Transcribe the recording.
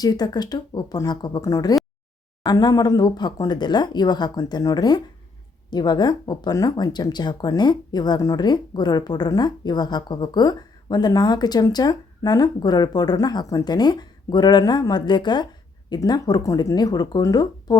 ರುಚಿಗೆ ತಕ್ಕಷ್ಟು ಉಪ್ಪನ್ನು ಹಾಕೋಬೇಕು ನೋಡಿರಿ. ಅನ್ನ ಮಾಡೋದು ಉಪ್ಪು ಹಾಕ್ಕೊಂಡಿದ್ದಿಲ್ಲ, ಇವಾಗ ಹಾಕ್ಕೊಂತೇನೆ ನೋಡಿರಿ. ಇವಾಗ ಉಪ್ಪನ್ನು ಒಂದು ಚಮಚ ಹಾಕ್ಕೊಂಡೆ. ಇವಾಗ ನೋಡಿರಿ, ಗುರಳ್ ಪೌಡ್ರನ್ನ ಇವಾಗ ಹಾಕ್ಕೋಬೇಕು. ಒಂದು 4 ಚಮಚ ನಾನು ಗುರಳ್ ಪೌಡ್ರನ್ನ ಹಾಕ್ಕೊತೇನೆ. ಗುರಳನ್ನು ಮೊದಲೇಕ ಇದನ್ನ ಹುರ್ಕೊಂಡಿದ್ದೀನಿ, ಹುರ್ಕೊಂಡು.